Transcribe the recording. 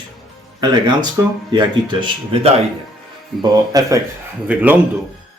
Elegancko, jak i też wydajnie, bo efekt wyglądu.